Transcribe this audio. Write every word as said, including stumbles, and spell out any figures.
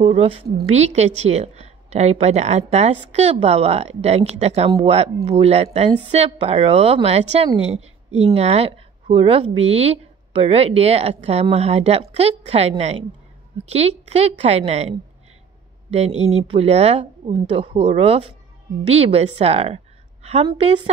Huruf B kecil daripada atas ke bawah dan kita akan buat bulatan separuh macam ni. Ingat, huruf B, perut dia akan menghadap ke kanan. Okey, ke kanan. Dan ini pula untuk huruf B besar. Hampir